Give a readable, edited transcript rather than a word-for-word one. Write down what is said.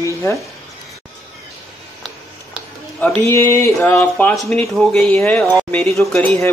है। अभी ये 5 मिनट हो गई है और मेरी जो करी है।